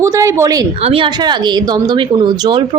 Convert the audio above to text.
রায় বলেন, আমি আসার আগে দমদমে কোনো জল।